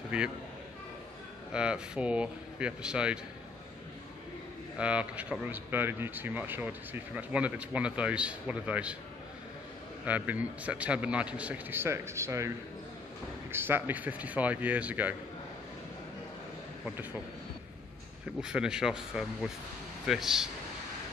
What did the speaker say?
For the episode. Gosh, I can't remember if it was Burning You Too Much or See Too Much. It's one of those. One of those. Been September 1966, so exactly 55 years ago. Wonderful. I think we'll finish off with this.